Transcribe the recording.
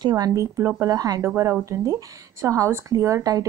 One week లోపల hand over అవుతుంది. So house clear title.